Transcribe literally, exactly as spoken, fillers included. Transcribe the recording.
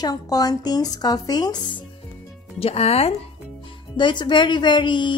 Siyang konting scuffings. Diyan. Though it's very, very